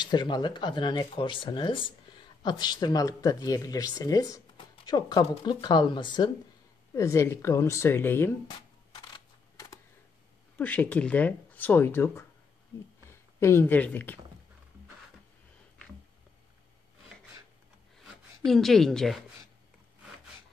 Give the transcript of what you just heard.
Atıştırmalık adına ne korsanız atıştırmalık da diyebilirsiniz. Çok kabuklu kalmasın. Özellikle onu söyleyeyim. Bu şekilde soyduk ve indirdik. İnce ince.